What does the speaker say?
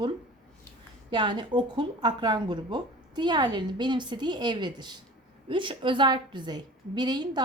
Yani okul akran grubu diğerlerini benimsediği evredir. 3. Özerk düzey. Bireyin